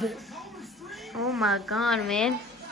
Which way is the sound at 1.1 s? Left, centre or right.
Centre.